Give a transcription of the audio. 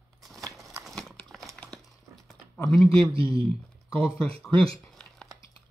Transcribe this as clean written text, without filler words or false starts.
I'm going to give the Goldfish Crisp